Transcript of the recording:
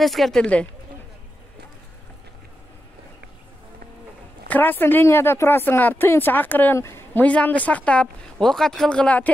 Эскертилди. Красный линияда турасыңар, тынч, акырын, мыйзамды сактап, оокат кылгыла.